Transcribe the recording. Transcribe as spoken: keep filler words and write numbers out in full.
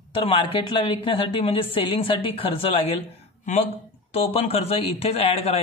तर मार्केटला विकण्यासाठी म्हणजे सेलिंगसाठी खर्च लागेल, मग तो पण खर्च इथेच ॲड करायचा.